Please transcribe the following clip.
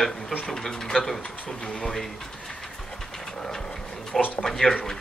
Не то что готовиться к суду, но и просто поддерживать.